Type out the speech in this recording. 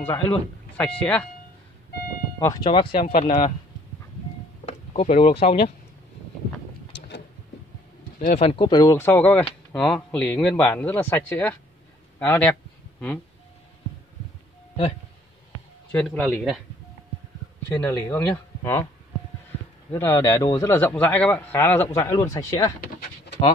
Rãi luôn, sạch sẽ. Rồi, cho bác xem phần cốp để đồ đằng sau nhé. Đây là phần cốp để đồ đằng sau các bác này. Đó, lỉ nguyên bản rất là sạch sẽ, khá là đẹp. Ừ. Đây, trên cũng là lỉ này, trên là lỉ các bác nhé. Đó, rất là để đồ rất là rộng rãi các bạn, khá là rộng rãi luôn, sạch sẽ. Đó.